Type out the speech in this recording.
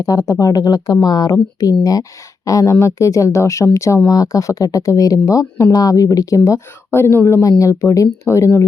കറുത്ത പാടുകളൊക്കെ മാറും. പിന്നെ നമുക്ക് ജലദോഷം, ചുമ, കഫക്കെട്ടൊക്കെ വരുമ്പോൾ നമ്മൾ ആവി പിടിക്കുമ്പോൾ ഒരു നുള്ളു മഞ്ഞൾപ്പൊടിയും ഒരു നുള്ളു.